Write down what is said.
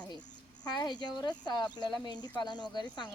आहे. ह्याच्यावरच आपल्याला मेंढी पालन वगैरे चांगलं.